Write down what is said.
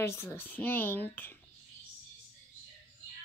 There's the snake.